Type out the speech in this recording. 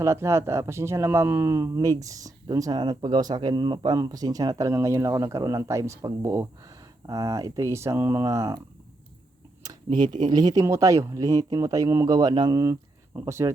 Lahat-lahat, pasensya na Ma'am Migs doon sa nagpagawa sa akin. Ma'am, pasensya na talaga, ngayon lang ako nagkaroon ng time sa pagbuo. Ito ay isang mga lehitimo tayo gumagawa ng pangpaswerte.